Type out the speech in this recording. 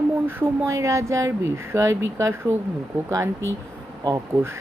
এমন সময় রাজার বিস্ময় বিকাশক মুখকান্তি।